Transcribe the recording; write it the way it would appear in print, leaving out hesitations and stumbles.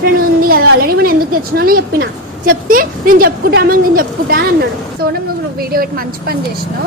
Friend ఉంది కదా already, మనం ఎందుకు తెచ్చినా అని చెప్పిన. చెప్తే నేను చెప్పుకుంటా, నేను చెప్పుకుంటా అని అన్నాడు. సోనం, నువ్వు వీడియో పెట్టి మంచి పని చేసినావు.